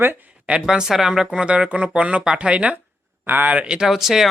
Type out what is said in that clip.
Advance ছাড়া আমরা কোনো ধরনের কোনো পণ্য পাঠাই না। আর এটা হচ্ছে।